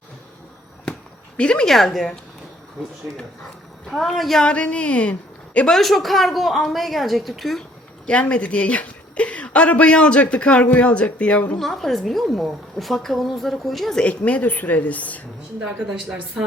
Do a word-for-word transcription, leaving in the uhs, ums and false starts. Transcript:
Biri mi geldi? Bu şey geldi. Ha, Yaren'in. E Barış o kargo almaya gelecekti tüh. Gelmedi diye geldi. Arabayı alacaktı, kargoyu alacaktı yavrum. Ne yaparız biliyor musun? Ufak kavanozlara koyacağız ya, ekmeğe de süreriz. Şimdi arkadaşlar.